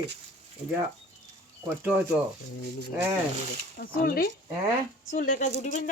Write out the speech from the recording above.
এটা করতে হতো। হ্যাঁ। চুল দি। হ্যাঁ। চুল দেখা জুড়ি।